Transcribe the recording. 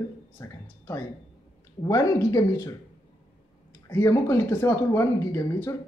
Second. طيب، 1 جيجا متر، هي ممكن للتسهيل على طول 1 جيجا متر.